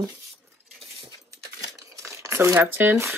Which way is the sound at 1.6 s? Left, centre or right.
Right.